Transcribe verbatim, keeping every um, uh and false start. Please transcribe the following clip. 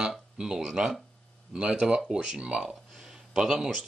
Нужно, но этого очень мало. Потому что